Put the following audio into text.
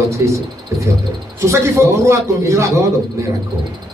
Is the Father. C'est pour ça qu'il faut croire ton miracle. is God of miracle.